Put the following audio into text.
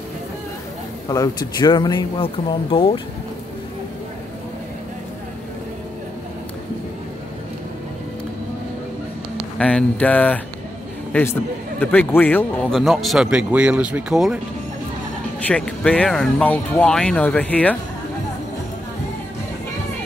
Hello to Germany, welcome on board. And here's the big wheel, or the not so big wheel as we call it. Czech beer and mulled wine over here.